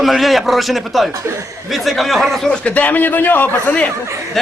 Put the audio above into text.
Людина, я про гроші не питаю. Дивіться, яка в нього гарна сорочка. Де мені до нього, пацани? Де?